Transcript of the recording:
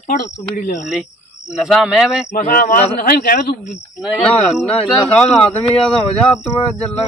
पढ़ तू बीड़ी ले। ले। नशा में बे। नशा में, नशा में क्या है तू? ना, ना, नशा में आदमी ऐसा हो जा, तुम्हें जल।